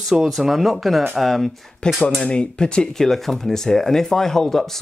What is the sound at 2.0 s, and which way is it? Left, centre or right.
Speech, centre.